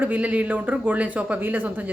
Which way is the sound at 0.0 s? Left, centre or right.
Right.